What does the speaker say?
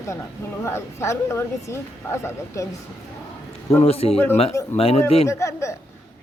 না, কিন্তু স্যার আবার গেছি, 5,000 টাকা দিছি। কোন ওসি? মাইনুদ্দিন? কান্দে।